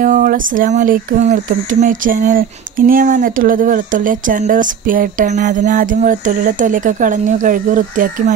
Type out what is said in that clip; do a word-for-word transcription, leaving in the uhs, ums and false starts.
All, അസ്സലാമു അലൈക്കും, welcome to my channel. ഇനി ഞാൻ വന്നിട്ടുള്ളത് വെളുത്തുള്ളി അച്ചാറിന്റെ റെസിപ്പി ആയിട്ടാണ്. അതിനാദ്യം വെളുത്തുള്ളിയുടെ തൊലിയൊക്കെ കളഞ്ഞ് കഴുകി വൃത്തിയാക്കി.